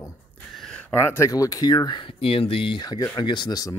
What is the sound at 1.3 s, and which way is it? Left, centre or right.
Speech, left.